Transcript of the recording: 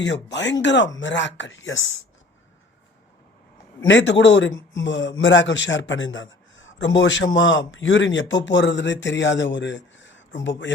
பயங்கர miracle. S, நேற்று கூட ஒரு மிராக்கள் ஷேர் பண்ணியிருந்தாங்க. ரொம்ப வருஷமாக யூரின் எப்போ போகிறதுனே தெரியாத ஒரு ரொம்ப.